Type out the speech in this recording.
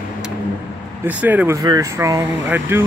They said it was very strong. I do